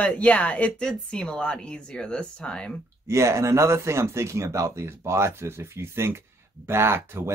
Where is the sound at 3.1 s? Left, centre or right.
Right.